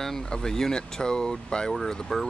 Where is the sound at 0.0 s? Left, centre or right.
Centre.